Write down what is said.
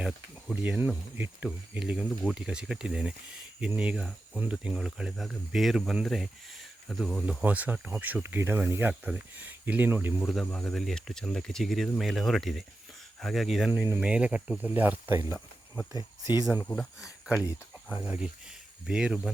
ಹುಡಿಯನ್ನು ಇಟ್ಟು ಇಲ್ಲಿಗೊಂದು ಗೂಟಿ ಕಸಿ ಕಟ್ಟಿದ್ದೇನೆ. ಇನ್ನೀಗ ಒಂದು ತಿಂಗಳು ಕಳೆದಾಗ ಬೇರು ಬಂದರೆ ಅದು ಒಂದು ಹೊಸ ಟಾಪ್ ಶೂಟ್ ಗಿಡ ನನಗೆ ಆಗ್ತದೆ. ಇಲ್ಲಿ ನೋಡಿ, ಮುರಿದ ಭಾಗದಲ್ಲಿ ಎಷ್ಟು ಚಂದಕ್ಕೆ ಚಿಗುರಿದು ಮೇಲೆ ಹೊರಟಿದೆ. ಹಾಗಾಗಿ ಇದನ್ನು ಇನ್ನು ಮೇಲೆ ಕಟ್ಟುವುದರಲ್ಲಿ ಅರ್ಥ ಇಲ್ಲ, ಮತ್ತು ಸೀಸನ್ ಕೂಡ ಕಳೆಯಿತು. ಹಾಗಾಗಿ ಬೇರು.